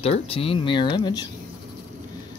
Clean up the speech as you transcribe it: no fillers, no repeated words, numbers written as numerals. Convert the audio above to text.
13 mirror image.